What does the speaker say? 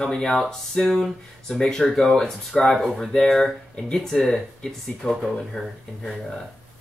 Coming out soon, so make sure to go and subscribe over there and get to see Coco in her.